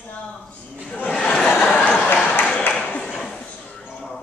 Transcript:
No.